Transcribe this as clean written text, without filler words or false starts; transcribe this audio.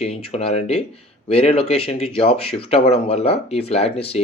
చేయించుకున్నారండి. వేరే లొకేషన్కి job shift అవ్వడం వల్ల ఈ ఫ్లాట్ని సేల్.